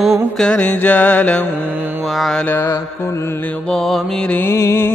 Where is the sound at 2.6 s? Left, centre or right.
Left.